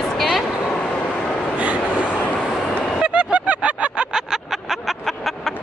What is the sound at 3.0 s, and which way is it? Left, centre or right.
Vehicle, centre.